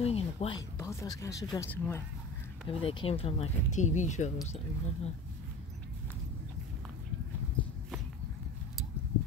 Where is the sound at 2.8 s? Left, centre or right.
Left.